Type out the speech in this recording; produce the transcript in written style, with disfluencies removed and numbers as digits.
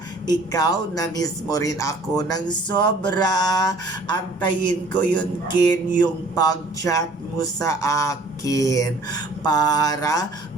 Ikaw, na-miss mo rin ako ng sobra. Antayin ko yun, Kin, yung pag-chat mo sa akin para